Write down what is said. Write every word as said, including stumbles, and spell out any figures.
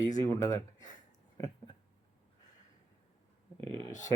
ఈజీగా ఉండదండి.